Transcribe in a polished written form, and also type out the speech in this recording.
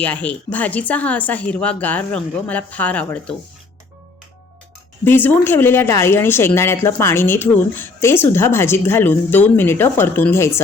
आहे. भाजीचा हा असा हिरवा गार रंग मला फार आवडतो. भिजवून ठेवलेल्या डाळी आणि शेंगदाण्यातलं पाणी निथळून ते सुद्धा भाजीत घालून 2 मिनिटं परतून घ्यायचं.